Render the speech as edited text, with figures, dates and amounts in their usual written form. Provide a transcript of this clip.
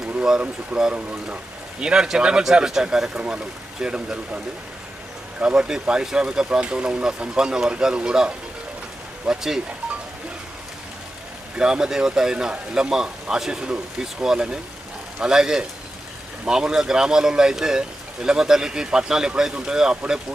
గురువారం, శుక్రవారం రోజున ఈనాడు చంద్రమౌళి సార్ ప్రతిష్ఠా కార్యక్రమాలు చేయడం జరుగుతుంది. కాబట్టి పారిశ్రామిక ప్రాంతంలో ఉన్న సంపన్న వర్గాలు కూడా వచ్చి గ్రామ దేవత అయిన ఎల్లమ్మ ఆశీస్సులు తీసుకోవాలని, అలాగే మామూలుగా గ్రామాలలో అయితే ఎల్లమ్మ తల్లికి పట్టణాలు ఎప్పుడైతే ఉంటాయో అప్పుడే.